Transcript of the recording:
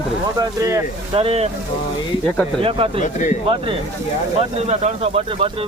29, 30. 31. 31, 32, 32 રૂપિયા, 332, 32.